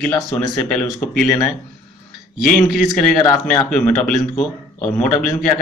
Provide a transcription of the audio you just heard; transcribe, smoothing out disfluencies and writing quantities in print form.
गिलास सोने से पहले उसको पी लेना है। ये इंक्रीज करेगा रात में आपके मेटाबॉलिज्म को, और मेटाबॉलिज्म क्या।